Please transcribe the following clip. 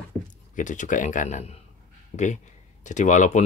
Begitu juga yang kanan. Oke. Jadi walaupun